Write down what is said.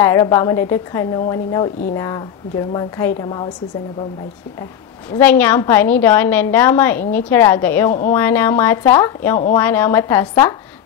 Ya raba mu da dukkanin wani nau'i na girman kai da ma wasu zunuban baki ɗaya. Zan yi amfani da wannan dama in yi kira ga 'yan uwana mata, 'yan uwana matasa.